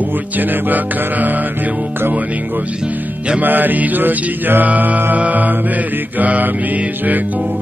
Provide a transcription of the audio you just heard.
Ubukene bw'akarande bukabona ingobyi, nyamara iryo kijyambere rigamije.